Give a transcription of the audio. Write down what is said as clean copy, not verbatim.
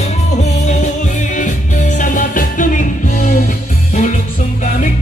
Uy, sa matag Domingo, mulugsong kami.